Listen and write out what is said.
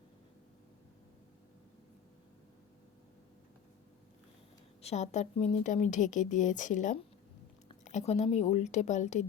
7-8 minute আমি ঢেকে দিয়েছিলাম। এখন আমি উল্টে পাল্টে।